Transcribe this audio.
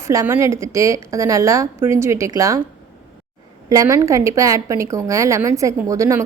Lemon எடுத்துகிட்டு அதை நல்லா புழிஞ்சு விட்டுக்கலாம். லெமன் கண்டிப்பாக ஆட் பண்ணிக்கோங்க. லெமன் சேர்க்கும்போது நமக்கு